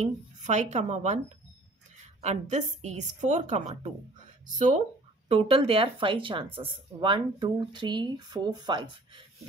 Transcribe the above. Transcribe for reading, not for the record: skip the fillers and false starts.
5 comma 1, and this is 4 comma 2. So total there are 5 chances. 1, 2, 3, 4, 5.